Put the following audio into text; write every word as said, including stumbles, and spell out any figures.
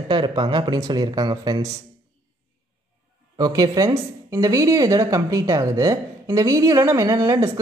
இருப்பாங்க அப்படின்னு சொல்லியிருக்காங்க friends. Okay friends, இந்த வீடியோ இதோட கம்ப்ளீட் ஆகுது. இந்த வீடியோவில் நம்ம என்னென்னலாம் டிஸ்கஸ்